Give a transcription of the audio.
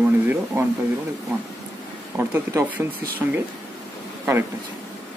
মানে 0, 1 plus 0 মানে 1, অর্থাৎ এটা অপশন সির সঙ্গে কারেক্ট আছে।